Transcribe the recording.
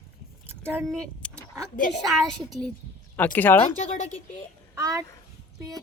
त्यांनी अख्खी शाळा शिकली. अख्खी शाळा. त्यांच्याकडे किती 8.